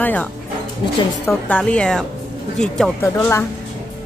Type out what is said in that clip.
Nó chừng sau ta li gì chậu tờ đô la.